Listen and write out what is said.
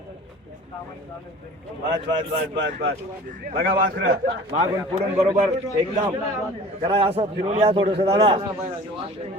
बस बस बस बस बस. बघा वासर मागून पुढून बरोबर एकदम. जरा असं फिरून या थोडस दादा.